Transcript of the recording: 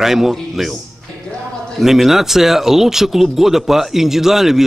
Райму Ныл. Номинация «Лучший клуб года по индивидуальным видам